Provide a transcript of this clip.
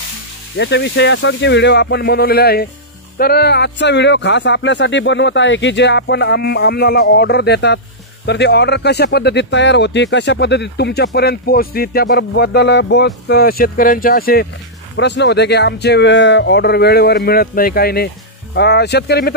याच्याविषयी असंख्य व्हिडिओ आपण बनवलेले आहे. तर आजचा व्हिडिओ खास आपल्यासाठी बनवत आहे की जे आपण आम्हाला ऑर्डर देतात तर ती ऑर्डर कशा पद्धतीत तयार होती, कशा पद्धतीत तुमच्यापर्यंत पोहोचते, त्याबद्दल बहुत शेतकऱ्यांचे असे प्रश्न होते की आमचे ऑर्डर वेळेवर मिळत नाही, काही नाही. शेतकरी मित्र.